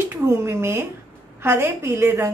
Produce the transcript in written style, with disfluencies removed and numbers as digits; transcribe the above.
पृष्ठभूमि में हरे पीले रंग।